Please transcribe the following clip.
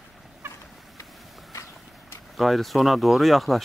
Gayrı sona doğru yaklaş.